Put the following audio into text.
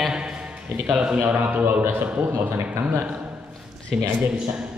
Jadi kalau punya orang tua udah sepuh nggak usah naik tangga, sini aja bisa.